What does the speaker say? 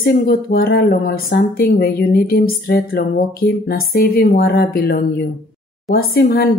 Yusim gut wara long ol samting we yu nidim stret long wokim na sevim wara bilong yu. Wasim han.